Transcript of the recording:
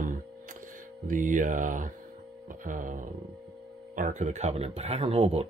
the Ark of the Covenant, but I don't know about